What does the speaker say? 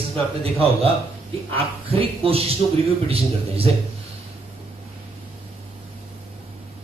में आपने देखा होगा कि आखिरी कोशिश लोग रिव्यू पिटीशन करते हैं, जैसे।